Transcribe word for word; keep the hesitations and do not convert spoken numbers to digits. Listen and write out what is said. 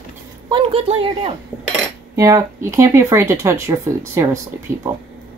One good layer down. You know, you can't be afraid to touch your food. Seriously, people.